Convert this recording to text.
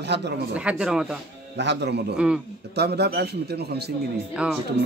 لحد رمضان. لحد رمضان. لحد رمضان. الطقم ده ب 1250 جنيه.